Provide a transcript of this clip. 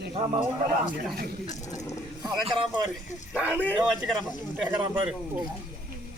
ஆமா, உண்மைதான். அதக்கிறான் பாரு. நானு வச்சுக்கிறேன் பாரு, கேட்கறான் பாரு.